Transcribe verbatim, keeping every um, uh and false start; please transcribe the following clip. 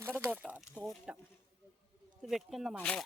Rubber തോട്ടം തോട്ടം. ഇത് വെട്ടുന്ന മരമാണ്.